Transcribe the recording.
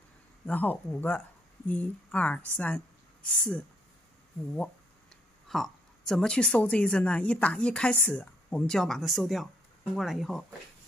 然后5个，1、2、3、4、5。好，怎么去收这一针呢？一开始我们就要把它收掉，翻过来以后。